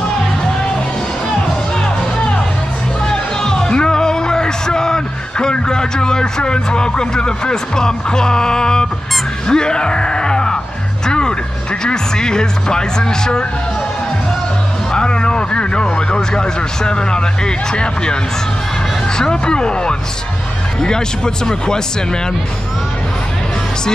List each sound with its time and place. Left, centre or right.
3.1 s music: centre
9.5 s groan: centre
11.1 s speech: centre
14.9 s speech: centre
19.1 s speech: centre